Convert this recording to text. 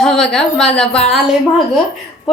हा बघा, माझा बाळ आलंय माग.